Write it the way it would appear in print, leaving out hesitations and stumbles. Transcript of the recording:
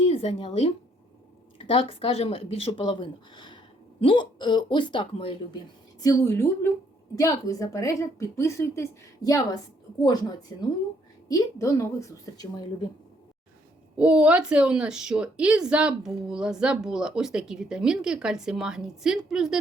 Зайняли, так скажемо, більшу половину. Ну, ось так, мої любі. Цілую, люблю. Дякую за перегляд, підписуйтесь. Я вас кожного ціную і до нових зустрічей, мої любі. О, а це у нас що? І забула. Ось такі вітамінки, кальцій, магній, цинк плюс.